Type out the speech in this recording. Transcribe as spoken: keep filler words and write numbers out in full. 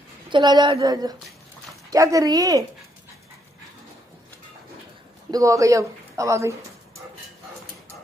चला जा जा जा, क्या कर रही है? देखो आ गई, अब अब आ गई।